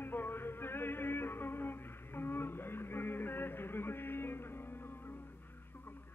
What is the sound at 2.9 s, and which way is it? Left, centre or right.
Music, left.